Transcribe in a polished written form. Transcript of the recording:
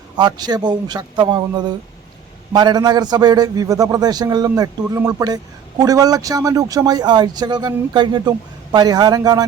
ആക്ഷേപവും ശക്തമാകുന്നത്. മരട് നഗരസഭയുടെ വിവിധ പ്രദേശങ്ങളിലും നെട്ടൂരിലും ഉൾപ്പെടെ കുടിവെള്ളക്ഷാമം രൂക്ഷമായി ആഴ്ചകൾ കഴിഞ്ഞിട്ടും പരിഹാരം കാണാൻ.